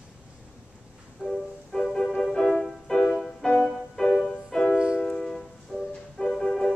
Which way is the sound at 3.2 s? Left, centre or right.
Centre.